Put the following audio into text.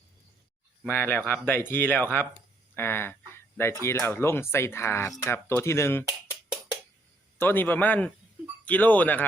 มาแล้วครับได้ที่แล้วครับ ได้ที่แล้วลงใส่ถาดครับ ตัวที่หนึ่ง ตัวนี้ประมาณ กิโลนะครับ